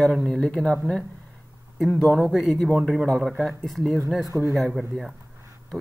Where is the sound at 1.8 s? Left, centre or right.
Centre.